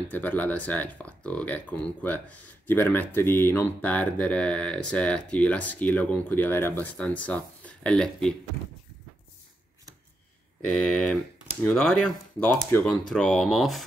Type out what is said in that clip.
Parla da sé il fatto che comunque ti permette di non perdere se attivi la skill o comunque di avere abbastanza LP. Newdoria, doppio contro Moff.